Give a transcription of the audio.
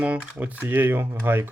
Оцією гайкою.